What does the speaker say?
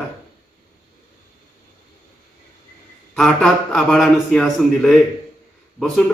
थाटात आभाळानं सिंहासन दिलंय, बसून.